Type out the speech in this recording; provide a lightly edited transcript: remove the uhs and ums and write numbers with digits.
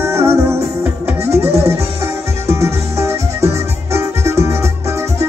(no speech)